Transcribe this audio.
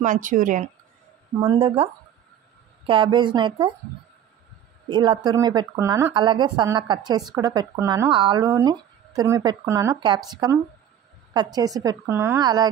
Manchurian. ముందుగా క్యాబేజ్ని అయితే ఇలా తురిమి పెట్టుకున్నాను. అలాగే సన్న కట్ చేసి కూడా పెట్టుకున్నాను. ఆలూని తురిమి పెట్టుకున్నాను. క్యాప్సికమ్ కట్ చేసి పెట్టుకున్నాను. అలాగే.